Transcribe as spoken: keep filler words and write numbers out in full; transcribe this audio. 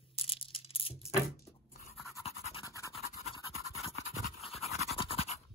(no speech)